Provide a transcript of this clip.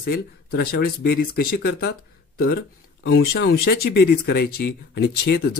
असेल तर अशा वेळेस बेरीज कशी करतात, तर अंशांशाची बेरीज करायची आणि छेद.